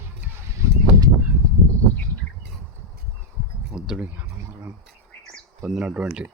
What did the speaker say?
బుద్ధుడు జ్ఞానమార్గం పొందినటువంటి.